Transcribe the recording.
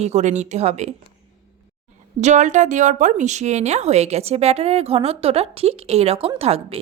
করে নিতে হবে। জলটা দেওয়ার পর মিশিয়ে নেওয়া হয়ে গেছে। ব্যাটারের ঘনত্বটা ঠিক এই রকম থাকবে।